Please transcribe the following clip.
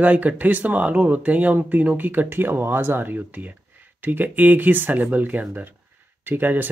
इकट्ठे इस्तेमाल हो होते हैं या उन तीनों की इकट्ठी आवाज़ आ रही होती है, ठीक है, एक ही सिलेबल के अंदर, ठीक है। जैसे।